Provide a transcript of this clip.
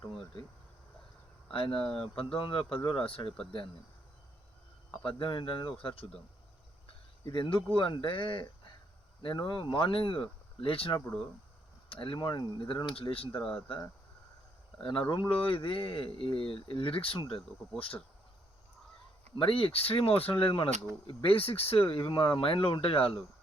మొట్టమొదటి ఆయన 1910లో రాశాడు ఈ పద్యాన్ని. ఆ పద్యం ఏంటనేది ఒకసారి చూద్దాం. ఇది ఎందుకు అంటే, నేను మార్నింగ్ లేచినప్పుడు, ఎర్లీ మార్నింగ్ నిద్ర నుంచి లేచిన తర్వాత నా రూమ్లో ఇది ఈ లిరిక్స్ ఉంటుంది, ఒక పోస్టర్. మరీ ఎక్స్ట్రీమ్ అవసరం లేదు మనకు, బేసిక్స్ ఇవి మన మైండ్లో ఉంటే చాలు.